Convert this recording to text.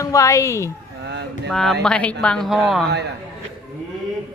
វៃបាទបែកបាំងហ។